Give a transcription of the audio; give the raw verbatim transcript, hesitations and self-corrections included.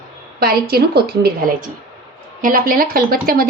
बारीक चिरून कोथिंबीर घालायची. ह्याला आपल्याला खलबत्त्यामध्ये.